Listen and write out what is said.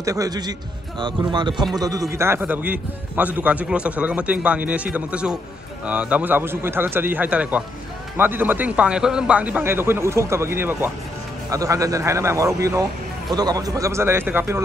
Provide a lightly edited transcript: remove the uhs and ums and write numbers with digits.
ꯑꯩꯈꯣꯏ ꯍꯧꯖꯤꯛ ꯍꯧꯖꯤꯛ ꯀꯣꯅꯨꯡꯃꯥꯡꯗ ꯐꯝꯕꯗꯣ ꯑꯗꯨꯗꯨꯒꯤ ꯇꯉꯥꯏ ꯐꯗꯕꯒꯤ ꯃꯥꯁꯨ ꯗꯨꯀꯥꯟꯁꯦ ꯀ꯭ꯂꯣꯁ ꯇꯧꯁꯜꯂꯒ ꯃꯇꯦꯡ ꯄꯥꯡꯉꯤꯅꯦ꯫ ꯁꯤꯗꯃꯛꯇꯁꯨ ꯗꯥ ꯃꯣꯖꯥꯕꯨꯁꯨ ꯑꯩꯈꯣꯏ ꯊꯥꯒꯠꯆꯔꯤ ꯍꯥꯏꯇꯥꯔꯦꯀꯣ꯫ ꯃꯥꯗꯤ ꯑꯗꯨꯝ ꯃꯇꯦꯡ ꯄꯥꯡꯉꯦ, ꯑꯩꯈꯣꯏ ꯑꯗꯨꯝ ꯄꯥꯡꯗꯤ ꯄꯥꯡꯉꯦ, ꯑꯗꯣ ꯑꯩꯈꯣꯏꯅ ꯎꯠꯊꯣꯛꯇꯕꯒꯤꯅꯦꯕꯀꯣ꯫ ꯑꯗꯣ ꯍꯟꯖꯟ ꯍꯟꯖꯟ ꯍꯥꯏꯅ ꯃꯌꯥꯝ ꯋꯥꯔꯧꯕꯤꯒꯅꯨ꯫ ꯐꯣꯇꯣ ꯀꯥꯞꯐꯝꯁꯨ ꯐꯖ ꯐꯖ ꯂꯩꯔꯦ, ꯁꯤꯗ ꯀꯥꯞꯄꯤꯅꯨ꯫